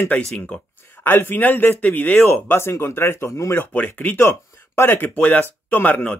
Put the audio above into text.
35. Al final de este video vas a encontrar estos números por escrito para que puedas tomar nota.